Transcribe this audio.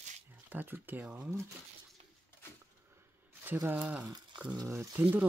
따줄게요. 제가 그 덴드로.